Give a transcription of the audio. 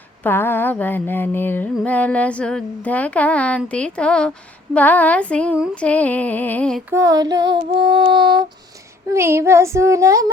పావన నిర్మల శుద్ధ కాంతితో భాసించే కొలువు. వివసుల.